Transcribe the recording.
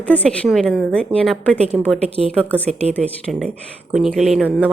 അടുത്ത സെക്ഷൻ വരുന്നത് ഞാൻ അപ്പോഴത്തേക്കും പോയിട്ട് കേക്കൊക്കെ സെറ്റ് ചെയ്ത് വെച്ചിട്ടുണ്ട്. കുഞ്ഞിക്കിളീനൊന്ന്.